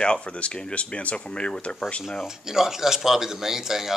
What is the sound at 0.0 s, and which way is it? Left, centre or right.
Speech, left.